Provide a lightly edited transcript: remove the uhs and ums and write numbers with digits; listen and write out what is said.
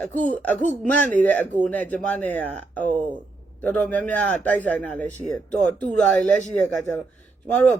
အခုမန့်နေတဲ့အကိုနဲ့ကျမနဲ့ကဟိုတော်တော်များများတိုက်ဆိုင်တာလည်းရှိရတော့တူတာတွေလည်းရှိတဲ့အခါကျတော့ကျမတို့က။